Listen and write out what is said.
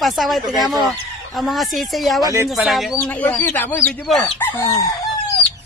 Pasaway, tingnan mo. Ang mga sisiw, yawa, Malit pa lang yan. sabong na iya. Kita mo, video mo. Ah.